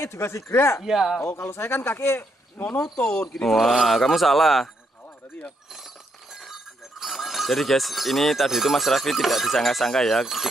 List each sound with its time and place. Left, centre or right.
0.0 s speech: left
0.8 s speech: centre
1.2 s speech: left
2.8 s speech: centre
6.3 s speech: centre